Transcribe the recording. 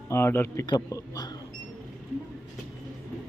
Order pickup.